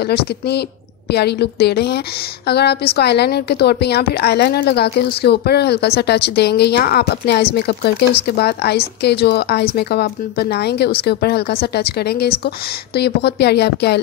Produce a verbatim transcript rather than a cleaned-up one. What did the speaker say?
Colours कितनी प्यारी look दे रहे हैं। अगर आप इसको आईलाइनर के तौर पे या फिर आईलाइनर लगा के उसके ऊपर हल्का सा टच देंगे, या आप अपने आइज़ मेकअप करके उसके बाद आइज़ के जो आइज़ मेकअप आप बनाएंगे उसके ऊपर हल्का सा टच करेंगे इसको, तो ये बहुत प्यारी आपके।